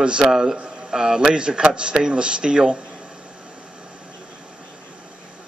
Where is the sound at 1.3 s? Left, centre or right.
Right.